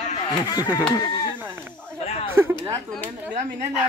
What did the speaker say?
Bravo. Mira tu nene, mira mi nene.